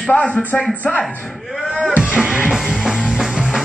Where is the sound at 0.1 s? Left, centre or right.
Left.